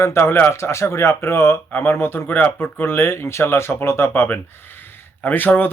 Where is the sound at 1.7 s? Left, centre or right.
Left.